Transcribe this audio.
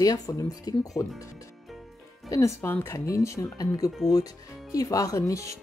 Sehr vernünftigen Grund. Denn es waren Kaninchen im Angebot, die waren nicht